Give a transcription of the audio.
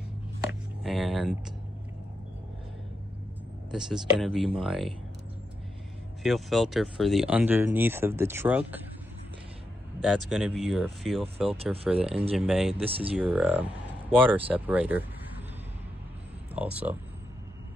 And this is gonna be my fuel filter for the underneath of the truck. That's gonna be your fuel filter for the engine bay. This is your water separator also.